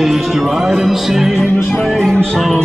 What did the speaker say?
Is to ride and sing a sleighing song.